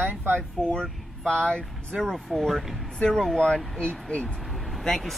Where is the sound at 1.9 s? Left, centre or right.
Centre.